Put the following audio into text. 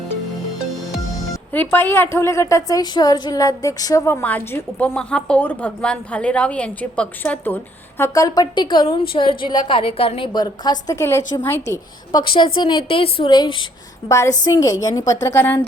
रिपाई आठवले गटाचे शहर जिल्हाध्यक्ष व माजी उपमहापौर भगवान भालेराव यांची पक्षातून हकालपट्टी करून शहर जिल्हा कार्यकारिणी बरखास्त केल्याची माहिती पक्षाचे नेते सुरेश बारसिंगे यांनी पत्रकारांना.